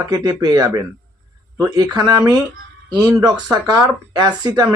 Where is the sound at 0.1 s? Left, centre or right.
Centre.